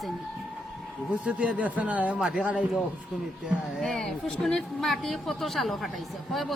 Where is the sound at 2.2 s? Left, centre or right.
Centre.